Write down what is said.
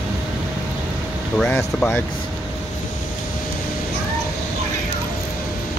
Harass the bikes.